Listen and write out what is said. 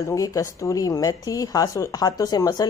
दूंगी कस्तूरी मेथी, हाथों से मसल।